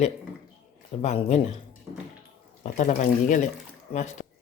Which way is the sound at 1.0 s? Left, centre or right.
Left.